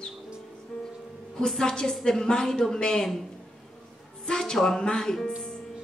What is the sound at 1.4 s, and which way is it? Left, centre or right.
A woman's voice, centre.